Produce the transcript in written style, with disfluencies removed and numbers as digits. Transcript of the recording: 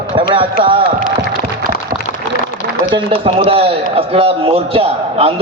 त्यामुळे आजचा हा प्रचंड समुदाय असलेला मोर्चा आंदोलन.